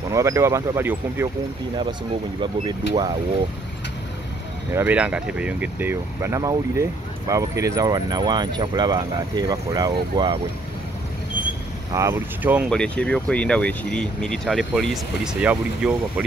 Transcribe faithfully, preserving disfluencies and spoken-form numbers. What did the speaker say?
Wano wabaddewo abantu abali okumpi okumpi, n'abasinga obungi bagobeddwawo ne babeera nga ate beeyongeddeyo. Bannamawulire babukeereza lwa nnawankya kulaba nga ate bakola ogwabwe. Buli kitongole ekyebyokwerinda weekiri, military police, poliisi eya bulijjo.